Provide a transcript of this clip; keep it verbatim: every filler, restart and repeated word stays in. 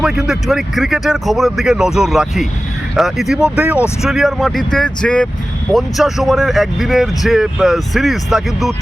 সময় কিন্তু একটুখানি ক্রিকেটের খবরের দিকে নজর রাখি। আহ, ইতিমধ্যেই অস্ট্রেলিয়ার মাটিতে যে পঞ্চাশ ওভারের একদিনের যে সিরিজ, তা কিন্তু।